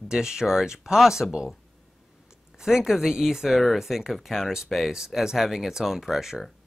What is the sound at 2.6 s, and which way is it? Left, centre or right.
Speech, centre.